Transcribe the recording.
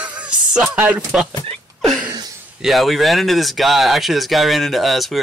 Side fuck. Yeah, we ran into this guy. Actually, this guy ran into us. We